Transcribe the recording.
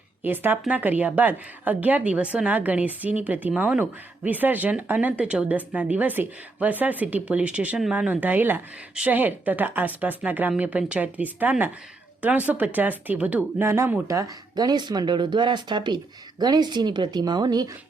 એ સ્થાપના કર્યા બાદ 11 દિવસોના ગણેશજીની પ્રતિમાઓનું વિસર્જન અનંત ચૌદસના દિવસે વલસાડ સિટી પોલીસ સ્ટેશનમાં નોંધાયેલા શહેર તથા આસપાસના ગ્રામ્ય પંચાયત વિસ્તારના 350થી વધુ નાના મોટા ગણેશ મંડળો દ્વારા સ્થાપિત ગણેશજીની પ્રતિમાઓની.